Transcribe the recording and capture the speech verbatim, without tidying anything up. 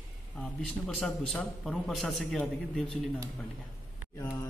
विष्णु प्रसाद भूषाल, प्रमुख प्रशासकीय अधिकृत, देवचुली नगरपालिका।